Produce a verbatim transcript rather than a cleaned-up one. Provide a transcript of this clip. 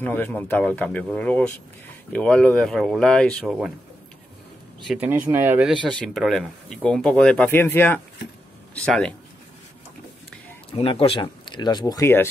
No desmontaba el cambio, pero luego igual lo desreguláis o bueno. Si tenéis una llave de esas, sin problema. Y con un poco de paciencia sale. Una cosa, las bujías.